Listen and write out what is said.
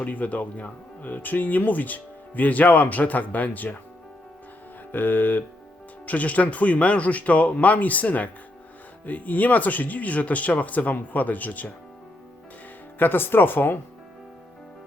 Oliwy do ognia. Czyli nie mówić, wiedziałam, że tak będzie. Przecież ten twój mężuś to mami synek. I nie ma co się dziwić, że teściowa chce wam układać życie. Katastrofą.